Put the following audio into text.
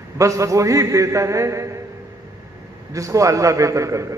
बस वही बेहतर है जिसको अल्लाह बेहतर कर दे।